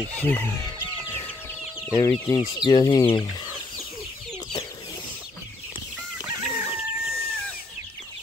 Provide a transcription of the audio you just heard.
Everything's still here.